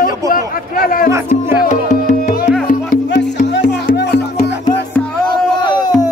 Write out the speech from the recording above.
Yɛbɔ bɔɔl. Match biara yɛbɔ bɔɔl.